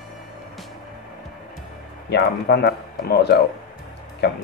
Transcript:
25分啦，咁我就撳。